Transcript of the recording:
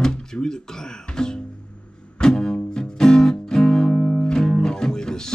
Through the clouds. Oh, with the